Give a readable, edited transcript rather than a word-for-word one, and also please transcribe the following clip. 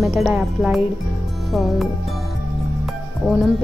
Method I applied for Onam.